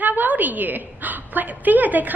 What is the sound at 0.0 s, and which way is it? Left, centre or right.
A woman's voice, right.